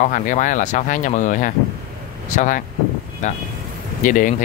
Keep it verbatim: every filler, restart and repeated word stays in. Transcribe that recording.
Bảo hành cái máy này là sáu tháng nha mọi người ha, sáu tháng đó. Dây điện thì.